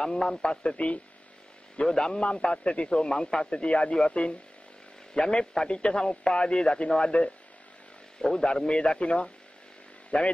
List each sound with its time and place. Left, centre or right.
0.0 s a man's voice: centre
0.7 s speech: left
1.9 s a man's voice: centre
8.2 s a man's voice: centre; by 10.3 s left